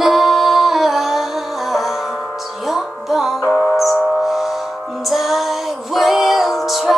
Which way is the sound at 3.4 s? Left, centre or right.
Left.